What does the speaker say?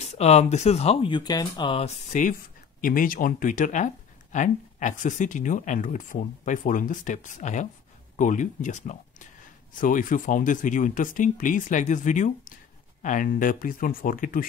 This is how you can save image on Twitter app and access it in your Android phone by following the steps I have told you just now. So if you found this video interesting, please like this video and please don't forget to